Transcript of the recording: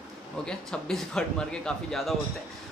Okay, 26 bird मर गए, काफ़ी ज़्यादा होते हैं।